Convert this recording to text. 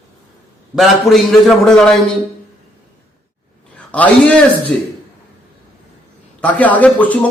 ব্যারাকপুরে ইংরেজরা ভোটে দাঁড়ায়নি। আইএএস যে, তাকে আগে পশ্চিমবঙ্গ।